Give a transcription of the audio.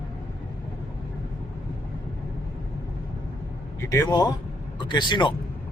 ఇటేమో ఒక కెసినో.